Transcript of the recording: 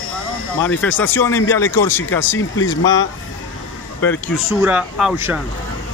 Manifestazione in Viale Corsica, Simplis ma per chiusura Auchan.